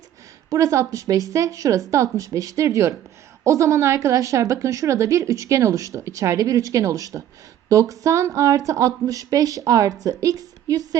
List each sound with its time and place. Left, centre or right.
0.5 s a woman's voice: right